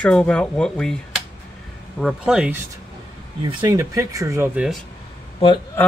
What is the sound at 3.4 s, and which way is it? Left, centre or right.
Speech, centre.